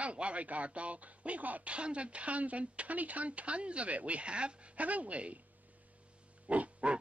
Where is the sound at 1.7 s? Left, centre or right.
Right.